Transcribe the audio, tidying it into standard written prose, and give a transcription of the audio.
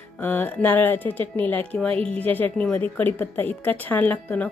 नारळाच्या चटणीला किंवा इडलीच्या चटणीमध्ये कढीपत्ता इतका छान लागतो ना.